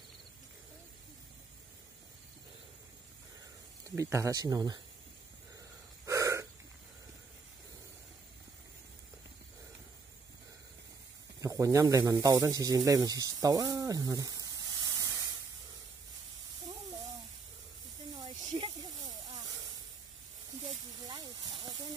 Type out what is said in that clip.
Bị tà lại xin nó này. Nó của nhắm lên mình tàu tan chỉ lên mình chỉ tàu á.